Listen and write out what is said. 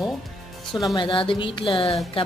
So நம்ம ஏதாவது வீட்டில்.